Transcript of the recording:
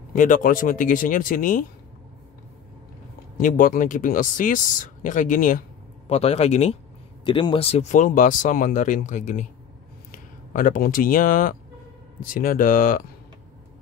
Ini ada collision mitigation-nya di sini. Ini buat lane keeping assist. Ini kayak gini ya. Fotonya kayak gini. Jadi masih full bahasa Mandarin kayak gini. Ada penguncinya. Di sini ada.